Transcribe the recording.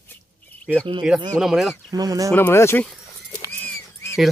Mira, mira, una moneda. Una moneda. Una moneda, Chuy. Mira.